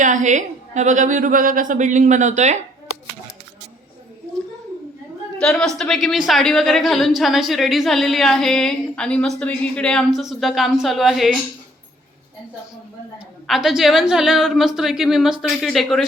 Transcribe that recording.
आहे. हे बघा, वीरू बघा कसं बिल्डिंग बनवतोय. तर मस्तपैकी मी साडी वगैरे घालून छान अशी रेडी झालेली आहे आणि मस्तपैकी इकडे आमचं सुद्धा काम चालू आहे. आता जेवण झाल्यावर मस्तपैकी मी मस्तपैकी डेकोरेशन.